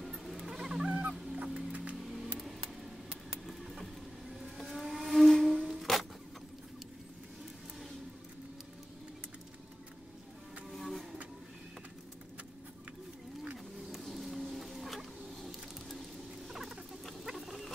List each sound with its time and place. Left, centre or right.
0.0 s fowl: centre
1.3 s music: right
2.0 s music: centre
3.4 s vehicle: centre
10.7 s vehicle: centre
13.9 s a sound: centre
16.4 s rodents: centre
17.0 s a sound: centre